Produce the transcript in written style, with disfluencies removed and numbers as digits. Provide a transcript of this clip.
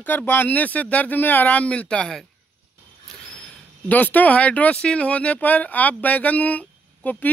कर बांधने से दर्द में आराम मिलता है। दोस्तों, हाइड्रोसील होने पर आप बैगन को।